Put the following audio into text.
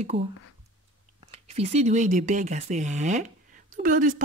If you see the way they beg, I say, eh? No be all this.